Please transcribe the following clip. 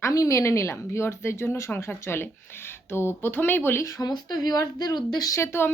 আমি মেনে নিলাম ভিউয়ার্সদের জন্য সংসার চলে। তো প্রথমেই বলি, সমস্ত ভিউয়ার্সদের উদ্দেশ্যে তো আমি।